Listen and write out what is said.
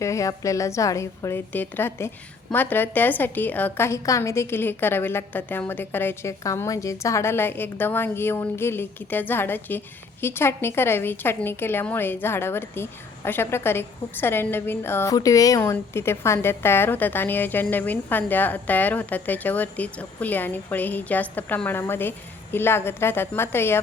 हे आपल्याला झाड हे फळे देत राहते. मात्र त्यासाठी काही कामे देखील हे करावे लागतात. त्यामध्ये करायचे काम म्हणजे झाडाला एकदा वांगी येऊन गेली की त्या झाडाची ही छाटणी करावी. छाटणी केल्यामुळे झाडावरती अशा प्रकारे खूप साऱ्या नवीन फुटवे येऊन तिथे फांद्या तयार होतात आणि या ज्या नवीन फांद्या तयार होतात त्याच्यावरतीच फुले आणि फळे ही जास्त प्रमाणामध्ये ही लागत राहतात. मात्र या